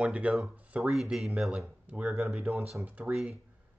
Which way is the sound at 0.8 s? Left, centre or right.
Centre.